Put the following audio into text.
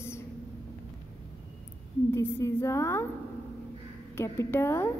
This is a capital.